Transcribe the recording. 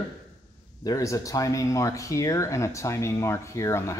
There is a timing mark here and a timing mark here on the